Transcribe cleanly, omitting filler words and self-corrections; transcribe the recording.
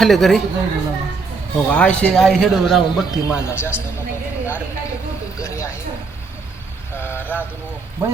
आले घरी. हो का? आईशी आई हेडवर राहून बघते माझा. जास्त घरी आहे राधून.